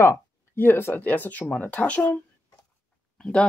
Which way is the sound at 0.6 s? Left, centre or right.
Left.